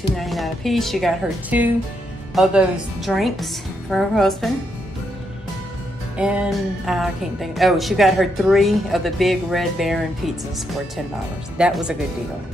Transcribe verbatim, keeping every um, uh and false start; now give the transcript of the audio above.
two ninety-nine a piece. She got her two of those drinks for her husband. And I can't think. Oh, she got her three of the Big Red Baron pizzas for ten dollars. That was a good deal.